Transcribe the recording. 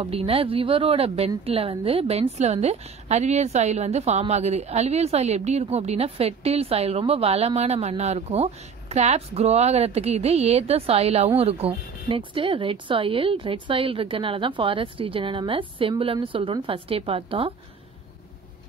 அப்படின்னா ரிவரோட பென்ஸ்ல வந்து alluvial soil வந்து ஃபார்ம் ஆகுது. அலுவியல் சாயில் எப்படி இருக்கும் அப்படின்னா ஃபெர்டைல் சாயில், ரொம்ப வளமான மண்ணா இருக்கும். கிராப்ஸ் க்ரோ ஆகிறதுக்கு இது ஏத்த சாயிலாவும் இருக்கும். Next red soil. Red soil இருக்கனால தான் ஃபாரஸ்ட் ரீஜனை நம்ம செம்புலம்னு சொல்றோம்னு ஃபர்ஸ்டே பார்த்தோம்.